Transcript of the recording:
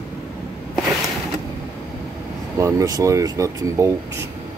My miscellaneous nuts and bolts.